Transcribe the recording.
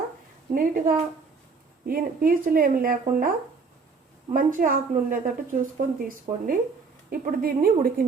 నీట్గా ఈ పీచులు ఏమి లేకుండా మంచి ఆకులు ఉండేటట్టు చూసుకొని తీసుకోండి. ఇప్పుడు దీన్ని.